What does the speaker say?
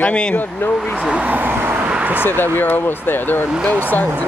You have no reason to say that we are almost there. There are no signs.